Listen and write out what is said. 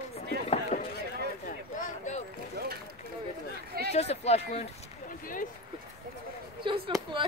It's just a flesh wound. Just a flesh.